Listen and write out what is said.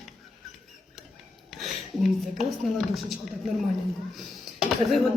Дивіться, якраз на ладошечку, так нормальненько. Це ви.